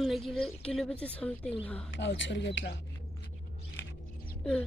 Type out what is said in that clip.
Ne ke lebetse something ha. A o tshwere ke tlala.